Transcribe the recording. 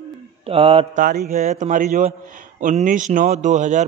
और तारीख है तुम्हारी जो है 19/9/2000।